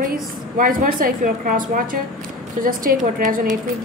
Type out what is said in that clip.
Vice versa if you're a cross watcher. So just take what resonates with